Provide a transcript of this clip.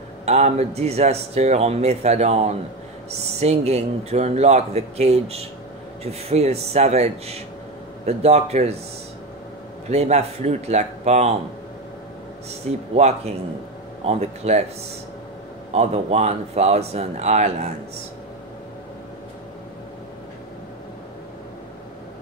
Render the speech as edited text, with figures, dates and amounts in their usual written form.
I'm a disaster on methadone, singing to unlock the cage, to free the savage. The doctors play my flute like Pan, sleepwalking on the cliffs of the 1,000 Islands.